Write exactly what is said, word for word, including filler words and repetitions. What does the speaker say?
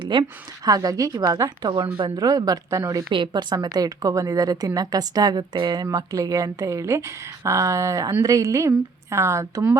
ಇಲ್ಲಿ. ಹಾಗಾಗಿ ಇವಾಗ ತೊಗೊಂಡು ಬಂದರು. ಬರ್ತಾ ನೋಡಿ, ಪೇಪರ್ ಸಮೇತ ಇಟ್ಕೊಬಂದಿದ್ದಾರೆ, ತಿನ್ನೋಕೆ ಕಷ್ಟ ಆಗುತ್ತೆ ಮಕ್ಕಳಿಗೆ ಅಂತ ಹೇಳಿ. ಅಂದರೆ ಇಲ್ಲಿ ತುಂಬ.